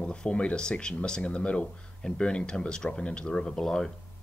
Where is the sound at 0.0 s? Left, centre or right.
Centre.